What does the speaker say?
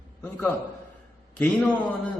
그러니까 gainer는